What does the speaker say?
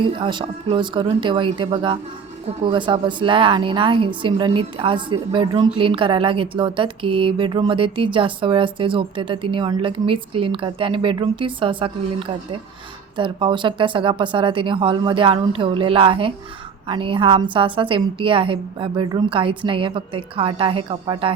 Shop close करून तेव्हा इथे बघा कुकू कसा बसला आहे. आणि ना ही सिमरननी आज बेडरूम क्लीन करायला घेतलं होतं की बेडरूममध्ये तीच जास्त वेळ असते, झोपते, तर तिने म्हटलं की मीच क्लीन करते आणि बेडरूम तीच सहसा क्लीन करते. तर पाहू शकता सगळा पसारा तिने हॉलमध्ये आणून ठेवलेला आहे. आणि हा आमचा असाच एम्प्टी आहे बेडरूम, काहीच नाही आहे, फक्त एक खाट आहे, कपाट आहे.